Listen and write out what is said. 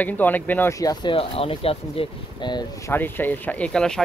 কিন্তু অনেক বেনারসি আছে, অনেকে আছেন যে শাড়ির এই কালার।